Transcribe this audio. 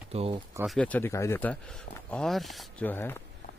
तो काफ़ी अच्छा दिखाई देता है। और जो है।